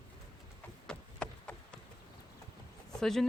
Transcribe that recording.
Sacın